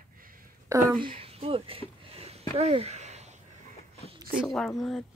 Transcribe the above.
Look. Right here. It's a lot of mud.